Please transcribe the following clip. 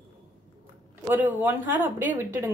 ஒரு 1 hour அப்படியே விட்டுடுங்க.